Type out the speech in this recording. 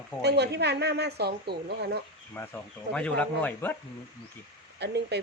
แต่งวดที่ผ่านมามาสองตัวเนาะค่ะเนาะ มาสองตัวมาอยู่หลักหน่วยเบิดเมื่อกี้ อันหนึงไป